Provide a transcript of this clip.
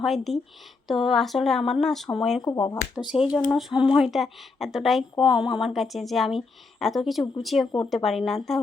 হয় দিই। তো আসলে আমার না সময়ের খুব অভাব, তো সেই জন্য সময়টা এতটাই কম আমার কাছে যে আমি এত কিছু গুছিয়ে করতে পারি না। তা।